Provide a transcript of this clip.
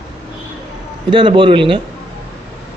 இதே அந்த போர்வெல்லுங்க.